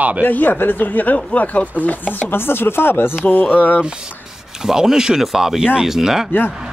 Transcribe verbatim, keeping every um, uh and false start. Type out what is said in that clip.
Ja, hier, wenn du so hier rüber kaust, also das ist so, was ist das für eine Farbe? Es ist so, ähm, Aber auch eine schöne Farbe ja, gewesen, ne? Ja.